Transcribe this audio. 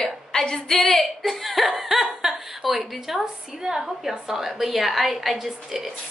I just did it. Oh wait, did y'all see that? I hope y'all saw that. But yeah, I just did it.